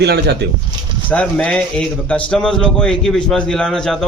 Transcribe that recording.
दिलाना चाहते हो? सर, मैं एक कस्टमर्स लोग को एक ही विश्वास दिलाना चाहता हूँ।